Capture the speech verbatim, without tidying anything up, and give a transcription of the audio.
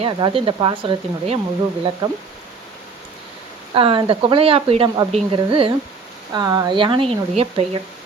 அதாவது இந்த பாசுரத்தினுடைய முழு விளக்கம். இந்த குவலயாபீடம் அப்படிங்கிறது யானையினுடைய பெயர்.